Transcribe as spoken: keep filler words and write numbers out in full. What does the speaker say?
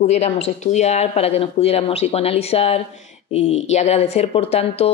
pudiéramos estudiar, para que nos pudiéramos psicoanalizar y, y agradecer, por tanto,